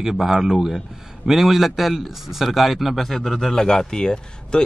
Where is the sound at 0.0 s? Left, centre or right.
Centre.